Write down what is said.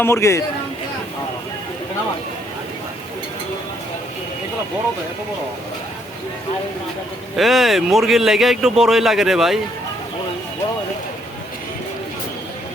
মুরগির। এই মুরগির লেগে একটু বড়ই লাগে রে ভাই।